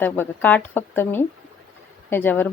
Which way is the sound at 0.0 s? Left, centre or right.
Centre.